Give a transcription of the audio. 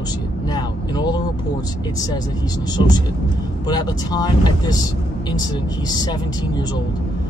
Now, in all the reports, it says that he's an associate. But at the time, at this incident, he's 17 years old.